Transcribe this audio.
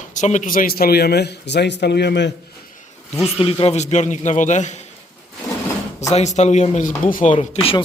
Co my tu zainstalujemy? Zainstalujemy 200-litrowy zbiornik na wodę. Zainstalujemy bufor 1000.